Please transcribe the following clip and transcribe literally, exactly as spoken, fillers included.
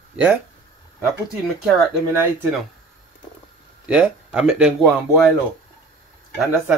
Yeah? I put in my carrot them in it, you know. Yeah? I make them go and boil up. You understand?